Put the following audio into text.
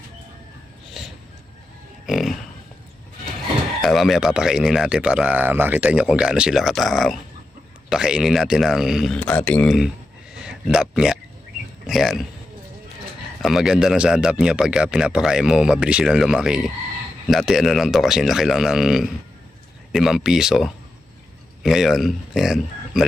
Mamaya papakainin natin para makita nyo kung gaano sila katakaw. Pakainin natin ang ating Daphnia. Ayan. Ang maganda lang sa Daphnia, pagka pinapakain mo, mabilis silang lumaki. Dati ano lang to kasi laki lang ng 5 piso. Ngayon, ayan.